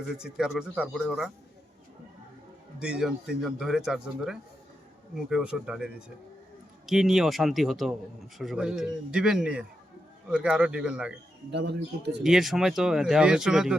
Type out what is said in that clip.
চিৎকার করছে, তারপরে ওরা দুইজন তিনজন ধরে চারজন ধরে মুখে ওষুধ ঢালে দিয়েছে। কি নিয়ে অশান্তি হতো শ্বশুরবাড়িতে? ডিবেন নিয়ে, ওদেরকে আরো ডিবেন লাগে। বিয়ের সময় তো দেওয়া হয়েছিল। বিয়ের সময় তো।